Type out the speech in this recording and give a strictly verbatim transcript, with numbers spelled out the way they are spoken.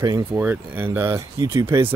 Paying for it, and uh, YouTube pays.